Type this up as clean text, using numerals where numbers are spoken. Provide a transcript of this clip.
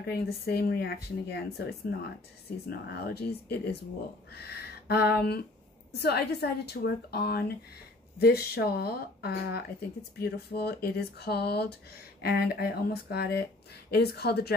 Getting the same reaction again, so it's not seasonal allergies, it is wool. So I decided to work on this shawl. I think it's beautiful. It is called, and I almost got it, it is called the